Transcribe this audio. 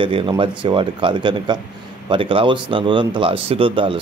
మరిచేవాడు కాదు కనుక వారికి రావాల్సిన నూరంతల ఆశీర్వాదాలు.